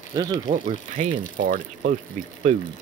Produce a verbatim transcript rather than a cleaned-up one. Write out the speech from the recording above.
This is what we're paying for, and it's supposed to be food.